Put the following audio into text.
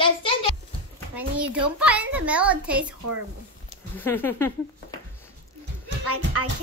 When you don't put in the middle, it tastes horrible. Like I